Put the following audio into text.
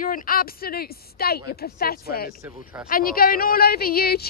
You're an absolute state. You're pathetic. And you're going all over YouTube.